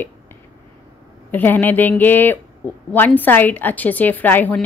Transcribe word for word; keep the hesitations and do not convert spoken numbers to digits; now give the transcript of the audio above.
रहने देंगे। One side अच्छे से फ्राई होने।